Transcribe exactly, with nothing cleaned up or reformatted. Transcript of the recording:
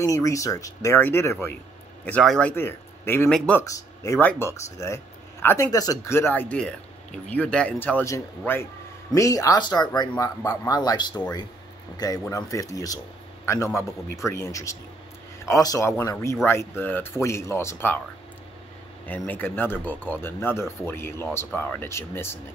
Any research. They already did it for you. It's already right there. They even make books. They write books, okay? I think that's a good idea. If you're that intelligent, write. Me, I start writing my, about my life story, okay, when I'm fifty years old. I know my book will be pretty interesting. Also, I wanna rewrite the forty-eight Laws of Power and make another book called Another forty-eight Laws of Power that you're missing.